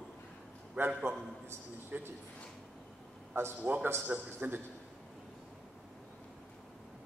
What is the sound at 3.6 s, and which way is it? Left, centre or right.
A man's voice, right.